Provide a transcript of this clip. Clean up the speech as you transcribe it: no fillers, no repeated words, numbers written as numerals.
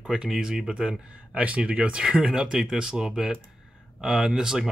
Quick and easy, but then I actually need to go through and update this a little bit. And this is like my